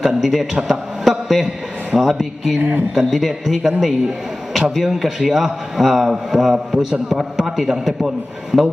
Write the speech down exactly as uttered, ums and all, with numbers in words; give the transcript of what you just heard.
Candidate tha tak tak te a bikin candidate hi kan nei thaviang ka hria a position party dang te pon no.